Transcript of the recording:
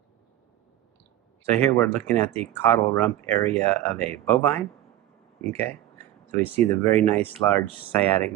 So here we're looking at the caudal rump area of a bovine. Okay, so we see the very nice large sciatic